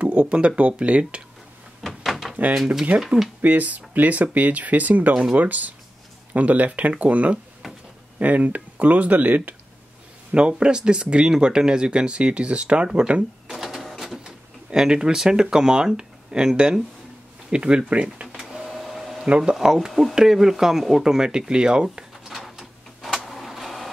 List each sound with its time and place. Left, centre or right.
0.0 s speech: right
1.8 s door: centre
2.5 s speech: centre
3.4 s speech: right
10.3 s speech: centre
13.5 s cash register: centre
14.2 s speech: centre
18.4 s printer: centre
19.2 s speech: right
19.5 s speech: centre
19.9 s speech: centre
22.3 s a sound: centre